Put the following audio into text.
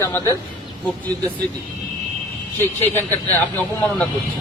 আমাদের মুক্তিযুদ্ধের স্মৃতি, সেইখানকার আপনি অবমাননা করছেন।